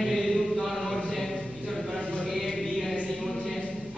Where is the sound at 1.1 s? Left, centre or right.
Centre.